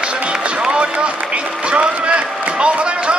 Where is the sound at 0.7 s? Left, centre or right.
Right.